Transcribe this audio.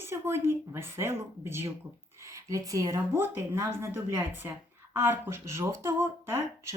Сьогодні веселу бджілку. Для цієї роботи нам знадобляться аркуш жовтого та